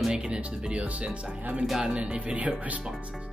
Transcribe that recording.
Make it into the video since I haven't gotten any video responses.